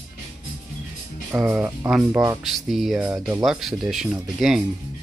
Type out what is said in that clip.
Unbox the deluxe edition of the game.